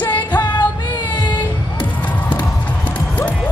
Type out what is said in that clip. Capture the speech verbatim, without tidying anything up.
J. Carl B.